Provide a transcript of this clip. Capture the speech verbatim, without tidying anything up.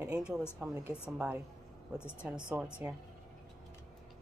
An angel is coming to get somebody with this Ten of Swords here.